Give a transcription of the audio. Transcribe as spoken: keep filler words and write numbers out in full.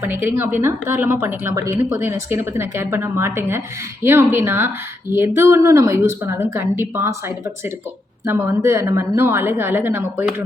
பண்ணிக்கிறீங்க அப்படின்னா தாராளமாக பண்ணிக்கலாம். பட் எனக்கு பொறுத்த என் ஸ்கின்னை பற்றி நான் கேர் பண்ண மாட்டேங்க. ஏன் அப்படின்னா எது ஒன்றும் நம்ம யூஸ் பண்ணாலும் கண்டிப்பாக சைட் எஃபெக்ட்ஸ் இருக்கும். நம்ம வந்து நம்ம இன்னும் அழகு அழகு நம்ம போயிட்டு.